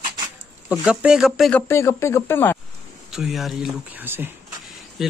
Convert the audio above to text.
गप्पे गप्पे गप्पे गप्पे गप्पे मार। तो यार ये लुक यहाँ से।